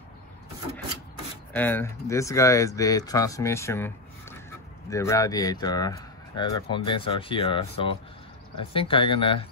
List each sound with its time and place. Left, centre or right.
1.5 s speech: centre